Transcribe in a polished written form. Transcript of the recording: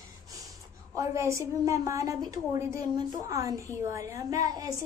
और वैसे भी मेहमान अभी थोड़ी देर में तो आने ही वाले हैं। मैं ऐसे।